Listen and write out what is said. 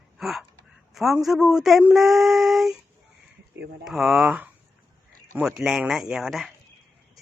ฟองสบู่เต็มเลย พอ หมดแรงแล้วเดี๋ยวนะ